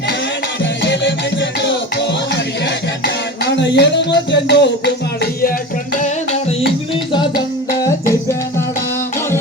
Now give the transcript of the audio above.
நான் எலுமிச்சந்தோப்பும் அழிய கண்ட, நான் இங்கிலீஷா சண்டை ஜெயிப்பேனடா.